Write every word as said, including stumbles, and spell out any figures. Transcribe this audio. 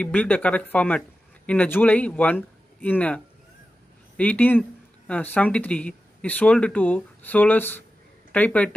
He built the correct format. In a July one in eighteen seventy-three, he sold to Solis typewriter.